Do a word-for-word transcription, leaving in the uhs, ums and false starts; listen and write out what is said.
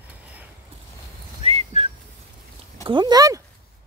Kom dan.